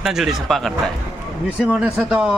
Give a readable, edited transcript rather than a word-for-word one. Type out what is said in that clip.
कितना जल्दी सफा करता है? मिसिंग होने से तो।